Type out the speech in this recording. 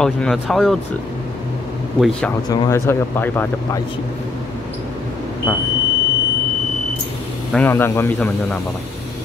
高雄的超优质微笑，怎么还车要拔一拔就拔一起啊！南港站关闭车门就那，拜拜。